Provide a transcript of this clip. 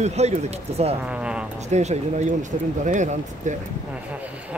配慮できっとさ、自転車入れないようにしてるんだねなんつって。